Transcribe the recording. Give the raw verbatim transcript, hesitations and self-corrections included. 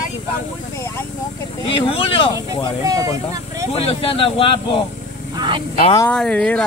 Y Julio. cuarenta contá. Julio se anda guapo. Ah, de veras.